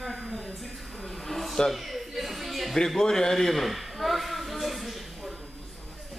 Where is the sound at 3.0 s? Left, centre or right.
Centre.